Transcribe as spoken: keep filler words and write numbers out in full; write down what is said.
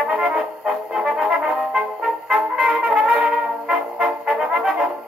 (no speech)